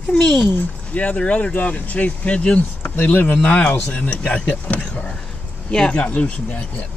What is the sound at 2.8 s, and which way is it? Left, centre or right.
Speech, left.